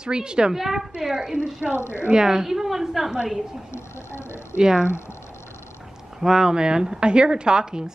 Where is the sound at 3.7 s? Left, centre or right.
Left.